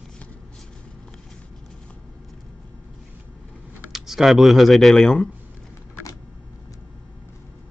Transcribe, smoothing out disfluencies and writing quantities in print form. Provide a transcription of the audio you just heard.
Sky Blue, Jose De Leon.